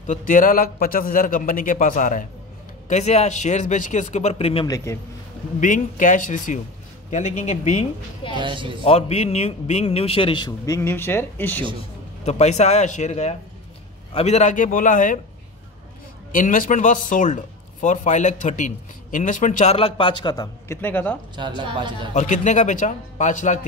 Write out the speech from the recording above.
तो 13,50,000 कंपनी के पास आ रहा है। कैसे आया? शेयर्स बेच के उसके ऊपर प्रीमियम लेके। Being cash receive, क्या लिखेंगे? बीइंग और being new share issue, being new share issue. तो पैसा आया, शेयर गया। अब इधर आगे बोला है investment was sold for 5,13,000। Investment 4,05,000 का था, कितने का था? 4,05,000। और कितने का बेचा? 5 लाख।